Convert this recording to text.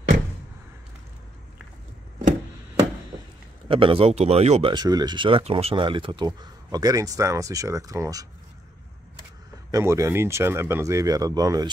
Ebben az autóban a jobb első ülés is elektromosan állítható, a gerinctámasz is elektromos. Memória nincsen ebben az évjáratban, hogy